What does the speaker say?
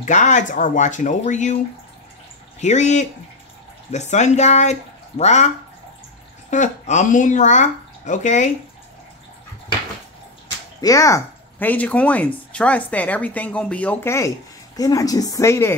Gods are watching over you. Period. The sun god, Ra. Amun Ra. Okay. Yeah. Page of coins. Trust that everything gonna be okay. Didn't I just say that?